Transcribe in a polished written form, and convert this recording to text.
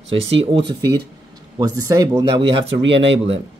So you see autofeed was disabled. Now we have to re-enable it.